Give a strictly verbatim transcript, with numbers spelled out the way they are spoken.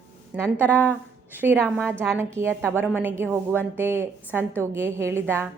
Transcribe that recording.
ನಂತರ ಶ್ರೀರಾಮ ಜಾನಕಿಯ ತವರು ಮನೆಗೆ ಹೋಗುವಂತೆ ಸಂತುಗೆ ಹೇಳಿದ.